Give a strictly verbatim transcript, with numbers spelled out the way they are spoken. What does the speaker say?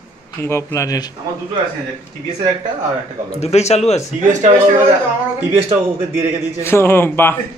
গবলারের। আমার দুটো আছে, টিভিএস এর একটা আর একটা গবলার। দুটোই চালু আছে। টিভিএসটা টিভিএসটা ওকে দিয়ে রেখে দিয়েছে। ও বাহ।